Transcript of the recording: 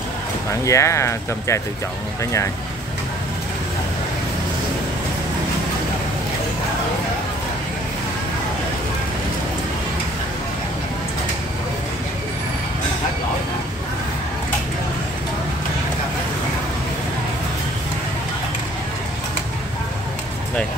Bảng giá cơm chay tự chọn luôn cả nhà. Đây.